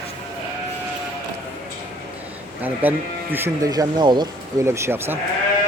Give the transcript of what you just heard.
Yani ben düşüneceğim ne olur öyle bir şey yapsam.